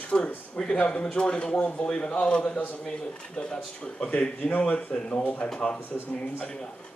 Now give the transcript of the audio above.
Truth. We could have the majority of the world believe in Allah. That doesn't mean that that's true. Okay, do you know what the null hypothesis means? I do not.